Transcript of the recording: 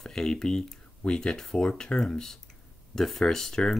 AB, we get four terms. The first term